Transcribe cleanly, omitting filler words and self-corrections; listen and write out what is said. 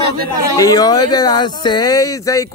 Y yo desde las 6, 6.